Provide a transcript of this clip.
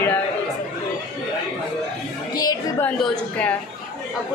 Gate भी बंद हो चुका है। अब।